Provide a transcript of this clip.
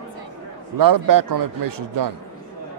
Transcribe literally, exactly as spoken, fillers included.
A lot of background information is done.